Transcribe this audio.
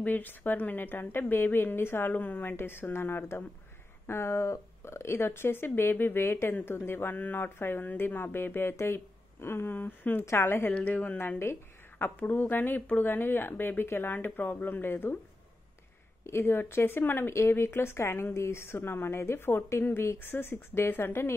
Beats per minute అంటే baby ఎన్నిసార్లు moment ఇస్తుందని అర్థం. ఇది వచ్చేసి బేబీ వెయిట్ ఎంత ఉంది, 105 ఉంది మా బేబీ అయితే. చాలా హెల్తీగా ఉందండి. అప్పుడు కానీ ఇప్పుడు కానీ బేబీకి ఎలాంటి ప్రాబ్లం లేదు. ఇది వచ్చేసి మనం ఏ వీక్లో స్కానింగ్ తీస్తున్నాం అనేది 14 వీక్స్ 6 డేస్ అంటే.